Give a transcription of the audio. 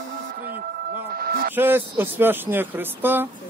Устрій на честь освячення Хреста.